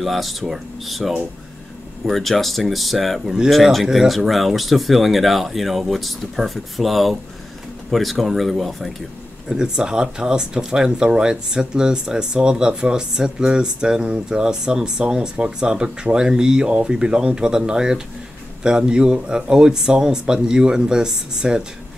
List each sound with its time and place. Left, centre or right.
0.0 s speech: centre
9.5 s speech: centre